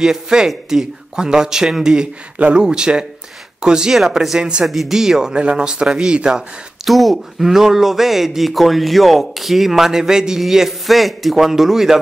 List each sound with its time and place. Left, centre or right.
0.0 s speech: centre
2.3 s speech: right
2.6 s speech: centre
6.9 s speech: centre